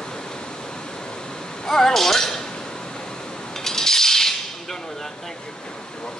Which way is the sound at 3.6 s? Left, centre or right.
Centre.